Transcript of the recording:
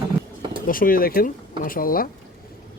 দর্শক, এই দেখেন মাশাআল্লাহ।